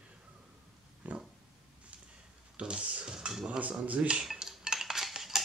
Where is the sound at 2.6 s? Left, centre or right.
Right.